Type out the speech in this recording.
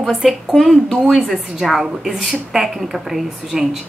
Você conduz esse diálogo. Existe técnica para isso, gente.